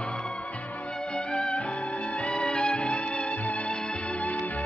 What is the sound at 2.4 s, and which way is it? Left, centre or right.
Music, left.